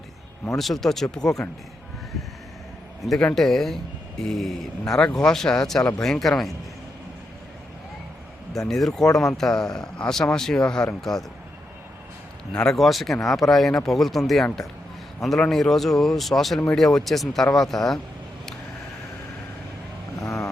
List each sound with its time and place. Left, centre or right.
0.5 s speech: centre
3.2 s a man's voice: centre
8.5 s a man's voice: centre
12.5 s speech: centre
20.2 s vehicle: left